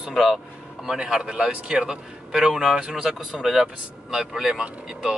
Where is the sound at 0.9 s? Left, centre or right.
Centre.